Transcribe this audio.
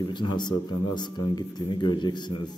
Bütün hastalıkların, rahatsızlıkların gittiğini göreceksiniz.